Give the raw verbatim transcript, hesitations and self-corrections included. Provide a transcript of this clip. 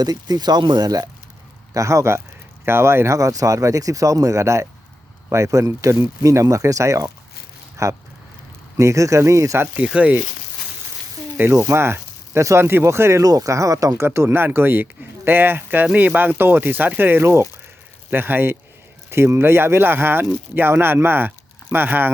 สิบสองมื้อนั่นแหละ ก็เฮาก็กะไว้เฮาก็สอดไว้จักสิบสองมื้อก็ได้ ไว้เพิ่นจนมีน้ำเมือกใสๆออก ครับ นี่คือกรณีสัตว์ที่เคย ได้ลูกมาแต่ส่วนที่บ่เคยได้ลูกก็เฮาก็ต้องกระตุ้นนานกว่าอีก แต่กรณีบางโตที่สัตว์เคยได้ลูก และให้ ทิ่มระยะเวลาหายาวนานมามาห่าง